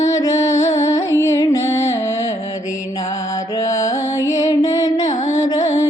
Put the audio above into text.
Narayana Hari Narayana Narayana.